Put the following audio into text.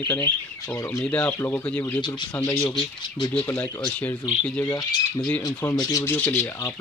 करें। और उम्मीद है आप लोगों को ये वीडियो ज़रूर पसंद आई होगी। वीडियो को लाइक और शेयर ज़रूर कीजिएगा। मज़ीद इंफॉर्मेटिव वीडियो के लिए आप।